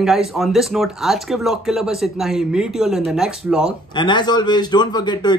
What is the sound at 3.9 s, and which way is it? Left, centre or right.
A man's voice, centre.